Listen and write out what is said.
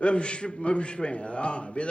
Öpüşüp öpüşmeyin ha. Bir.